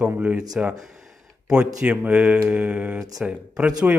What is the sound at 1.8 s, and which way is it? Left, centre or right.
Speech, centre.